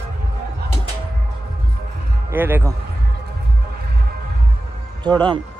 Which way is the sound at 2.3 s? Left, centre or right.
Centre.